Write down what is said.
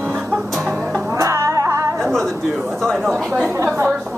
Then what does it do? That's all I know. The first one.